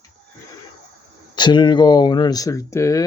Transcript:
즐거운을 쓸 때.